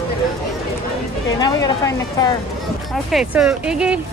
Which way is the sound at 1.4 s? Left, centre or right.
Centre.